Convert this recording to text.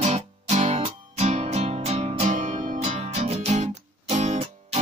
(no speech)